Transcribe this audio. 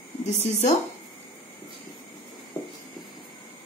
This is a